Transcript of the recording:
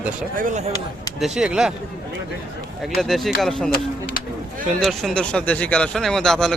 দর্শক, দেশি এগুলা, এগুলা দেশি কালেকশন দর্শক, সুন্দর সুন্দর সব দেশি কালেকশন এবং দাঁতালো।